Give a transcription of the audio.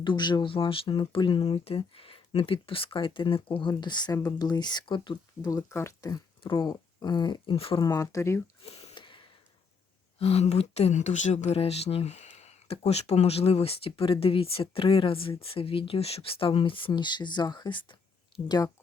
Дуже уважними, пильнуйте, не підпускайте нікого до себе близько. Тут були карти про інформаторів. Будьте дуже обережні. Також по можливості передивіться три рази це відео, щоб став міцніший захист. Дякую.